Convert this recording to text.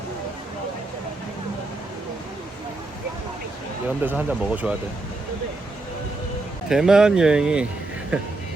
이런 데서 한 잔 먹어줘야 돼. 대만 여행이.